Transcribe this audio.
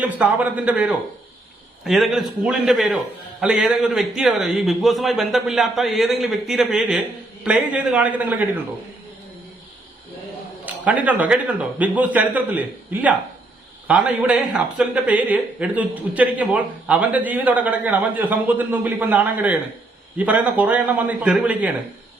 സ്ഥാപനത്തിന്റെ പേരോ ഏതെങ്കിലും സ്കൂളിന്റെ പേരോ അല്ലെങ്കിൽ ഏതെങ്കിലും ഒരു വ്യക്തിയുടെ പേരോ ഈ ബിഗ് ബോസുമായി ബന്ധമില്ലാത്ത ഏതെങ്കിലും വ്യക്തിയുടെ പേര് പ്ലേ ചെയ്ത് കാണിക്കുന്ന നിങ്ങൾ കേട്ടിട്ടുണ്ടോ? കണ്ടിട്ടുണ്ടോ? കേട്ടിട്ടുണ്ടോ? ബിഗ് ബോസ് ചരിത്രത്തില് ഇല്ല. കാരണം ഇവിടെ അഫ്സലിന്റെ പേര് എടുത്ത് ഉച്ചരിക്കുമ്പോൾ അവന്റെ ജീവിതം അവിടെ കിടക്കുകയാണ്. അവൻ സമൂഹത്തിന് മുമ്പിൽ ഇപ്പൊ നാണം കിടയാണ്. ഈ പറയുന്ന കുറെ എണ്ണം വന്ന് തെറി വിളിക്കുകയാണ്.